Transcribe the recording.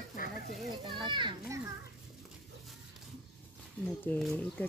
Nó chị.